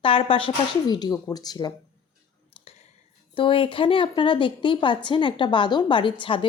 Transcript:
তার পাশাপাশি ভিডিও করছিলাম। তো এখানে আপনারা দেখতেই পাচ্ছেন একটা বাঁদর বাড়ির ছাদে।